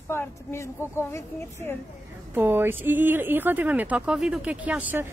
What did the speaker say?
Parte, mesmo com o Covid tinha de ser. Pois, e relativamente ao Covid, o que é que acha?